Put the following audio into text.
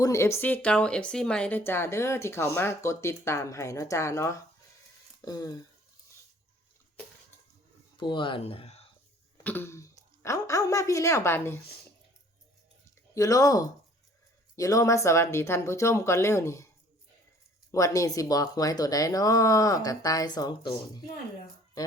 คุณ FC เก่า FC ใหม่เด้อจ้าเด้อที่เข้ามากดติดตามให้เนาะจ้าเนาะ เออ ป่วนน่ะ เอามาพี่แล้วบานนี้ ยูโร ยูโรมาสวัสดีท่านผู้ชมก่อนเร็วนี่ งวดนี้สิบอกหวยตัวใดเนาะกระต่ายสองตัวนี่ นั่นเหรอ